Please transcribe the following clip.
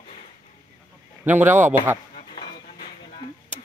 ยังบ่ได้ออกบ่ครับ